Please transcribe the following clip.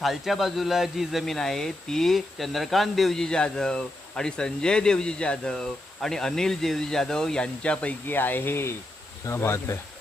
खालच्या बाजूला जी जमीन आहे ती चंद्रकांत देवजी जाधव आणि संजय देवजी जाधव आणि अनिल देवजी जाधव यांच्यापैकी आहे. क्या बात आहे.